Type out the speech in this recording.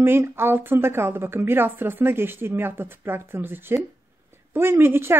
İlmeğin altında kaldı. Bakın biraz sırasına geçti ilmeği atlatıp bıraktığımız için. Bu ilmeğin içerisine